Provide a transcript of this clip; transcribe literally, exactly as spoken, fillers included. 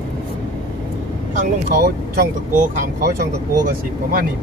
ทางลงเขาช่องตะโกขามเขาช่องตะโกก็สิประมาณนี้